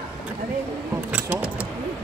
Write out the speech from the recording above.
Construction.